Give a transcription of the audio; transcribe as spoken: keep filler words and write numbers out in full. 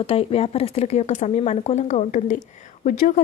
వ్యాపారస్తులకు ఈ యొక్క సమయం అనుకూలంగా ఉంటుంది. ఉద్యోగాలు.